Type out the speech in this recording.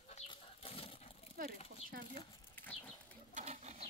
بریم خب چند بیا.